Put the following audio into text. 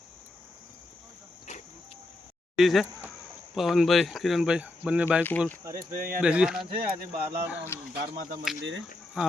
છે પવનભાઈ, કિરણભાઈ બંને બાઇક ઉપર હરેશભાઈ અહીંયા બેસી. રહેવાના છે આજે બાલા ધારમાતા મંદિરે. હા.